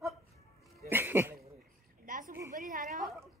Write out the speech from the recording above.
डासु बरी आ रहा हूँ।